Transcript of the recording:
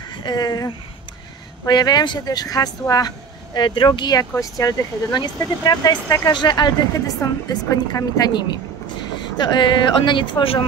Pojawiają się też hasła drogiej jakości aldehydy. No niestety prawda jest taka, że aldehydy są składnikami tanimi. One nie tworzą